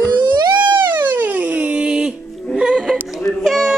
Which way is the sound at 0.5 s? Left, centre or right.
Right.